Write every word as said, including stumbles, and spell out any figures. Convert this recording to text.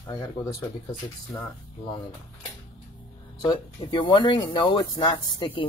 I gotta go this way because it's not long enough. So if you're wondering, no, it's not sticking.